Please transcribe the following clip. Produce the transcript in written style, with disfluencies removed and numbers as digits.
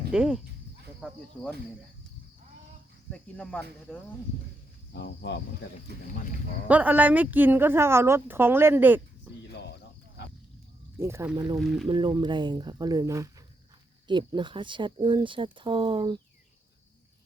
เด้ นะครับอยู่สวนนี่นะได้กินน้ำมันเถอะเด้อ เอาพ่อมันจะกินน้ำมันพอ รถอะไรไม่กินก็เท่ากับรถของเล่นเด็ก สี่หล่อเนาะครับ นี่ค่ะมันลมแรงค่ะ ก็เลยมา เก็บนะคะ ชัดเงินชัดทอง